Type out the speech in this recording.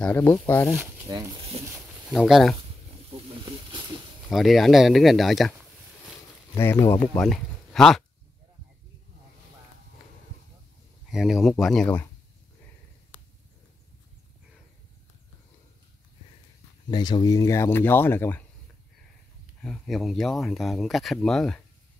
Đó bước qua đó. Đâu cái nào. Rồi đi ảnh đây, đứng lên đợi cho. Đây em đi qua bút bệnh này. Hả? Em đi qua múc bệnh nha các bạn. Đây sầu riêng ra bông gió nè các bạn. Ra bông gió người ta cũng cắt hết mớ rồi.